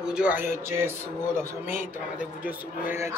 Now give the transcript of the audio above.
পুজো আজ হচ্ছে শুভ দশমী, তো আমাদের পুজো শুরু হয়ে গেছে।